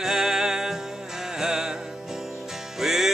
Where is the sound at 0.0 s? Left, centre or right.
Centre.